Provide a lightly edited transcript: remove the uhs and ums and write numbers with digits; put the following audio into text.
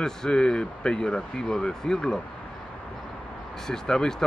Es peyorativo decirlo. Se estaba